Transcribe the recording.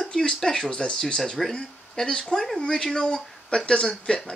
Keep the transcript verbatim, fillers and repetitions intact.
A few specials that Seuss has written that is quite original but doesn't fit like